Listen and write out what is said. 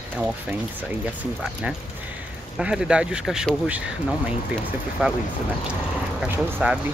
É uma ofensa e assim vai, né? Na realidade, os cachorros não mentem, eu sempre falo isso, né? O cachorro sabe.